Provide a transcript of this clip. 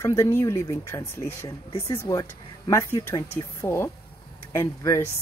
From the New Living Translation, this is what Matthew 24 and verse